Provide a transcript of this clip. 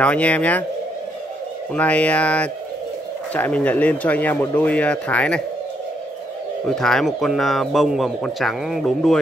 Chào anh em nhé. Hôm nay trại mình lại lên cho anh em một đôi thái này. Đôi thái, một con bông và một con trắng đốm đuôi.